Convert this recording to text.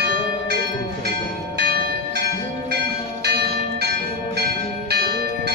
(no speech)